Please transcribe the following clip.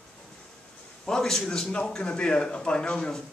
Well, obviously there's not going to be a binomial